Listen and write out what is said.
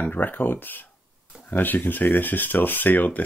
Records. And as you can see, this is still sealed.